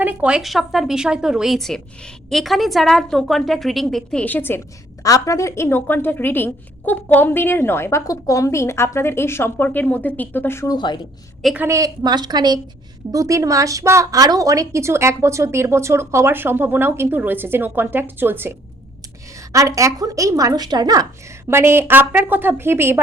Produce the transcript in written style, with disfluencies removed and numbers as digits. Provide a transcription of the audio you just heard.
এখানে কয়েক সপ্তাহের বিষয় তো রয়েছে। এখানে যারা no contact reading দেখতে এসেছেন, আপনাদের এই no contact reading খুব কম দিনের নয় বা খুব কম দিন আপনাদের এই সম্পর্কের মধ্যে তিক্ততা শুরু হয়নি। এখানে মাসখানেক, 2-3 মাস বা আরও অনেক কিছু, 1 বছর 1.5 বছর হওয়ার সম্ভাবনাও কিন্তু রয়েছে যে নো কন্ট্যাক্ট চলছে। আর এখন এই মানুষটার না মানে আপনার কথা ভেবে বা